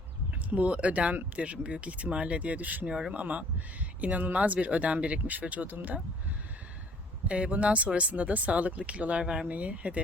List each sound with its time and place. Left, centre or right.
0.5 s speech: right
2.8 s speech: right
7.3 s speech: right
9.2 s speech: centre
9.5 s speech: right